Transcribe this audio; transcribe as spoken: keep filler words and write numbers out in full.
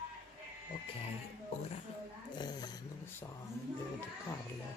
Ok, ora eh, non lo so, devo toccarlo.